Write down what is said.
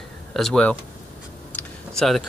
as well. So the